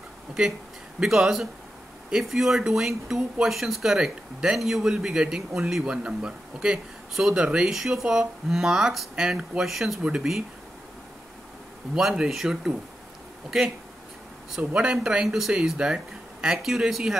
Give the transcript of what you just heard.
Okay, because if you are doing two questions correct, then you will be getting only one number. Okay, so the ratio for marks and questions would be 1:2. Okay, so what I'm trying to say is that accuracy